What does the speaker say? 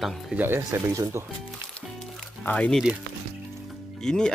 Kejap ya, saya bagi contoh. Ini dia. Ini.